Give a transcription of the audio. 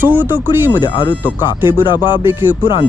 ソフトクリームであるとか手ぶらバーベキュープラン。